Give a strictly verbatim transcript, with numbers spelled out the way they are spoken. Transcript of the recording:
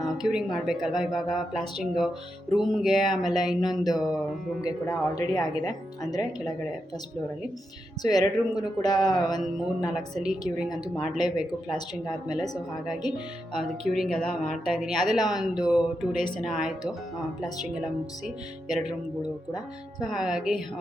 Curing ಮಾಡಬೇಕಲ್ವ ಇವಾಗ. Plastering ರೂಮ್ಗೆ, ಆಮೇಲೆ ಇನ್ನೊಂದು ರೂಮ್ಗೆ ಕೂಡ ಆಲ್ರೆಡಿ ಆಗಿದೆ, ಅಂದರೆ ಕೆಳಗಡೆ ಫಸ್ಟ್ ಫ್ಲೋರಲ್ಲಿ. ಸೊ ಎರಡು ರೂಮ್ಗೂ ಕೂಡ ಒಂದು ಮೂರು ನಾಲ್ಕು ಸಲ ಕ್ಯೂರಿಂಗ್ ಅಂತೂ ಮಾಡಲೇಬೇಕು ಪ್ಲಾಸ್ಟ್ರಿಂಗ್ ಆದಮೇಲೆ. ಸೊ ಹಾಗಾಗಿ ಅದು ಕ್ಯೂರಿಂಗ್ ಎಲ್ಲ ಮಾಡ್ತಾಯಿದ್ದೀನಿ. ಅದೆಲ್ಲ ಒಂದು ಟೂ ಡೇಸ್ ಏನೋ ಆಯಿತು ಪ್ಲಾಸ್ಟ್ರಿಂಗ್ ಎಲ್ಲ ಮುಗಿಸಿ ಎರಡು ರೂಮ್ಗಳು ಕೂಡ. ಸೊ ಹಾಗಾಗಿ.